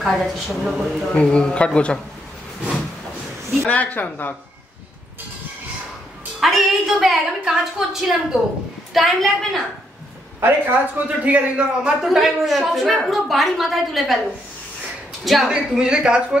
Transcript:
কাজ আছে, সেগুলো করতে হবে। খাট গোছা। অ্যাকশন থাক। আরে এই তো ব্যাগ, আমি কাজ করছিলাম তো, টাইম লাগবে না? আরে কাজ করছো ঠিক আছে, কিন্তু আমার তো টাইম হয়ে যাচ্ছে। সবসময় পুরো বাড়ি মাথায় তুলে ফেলো। যাও। তুমি যদি কাজ।